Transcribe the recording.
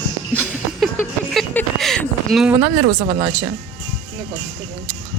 Ну, вона не розова, наче. Ну, как сказать?